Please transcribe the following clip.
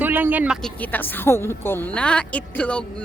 Ito lang yan makikita sa Hong Kong na itlog.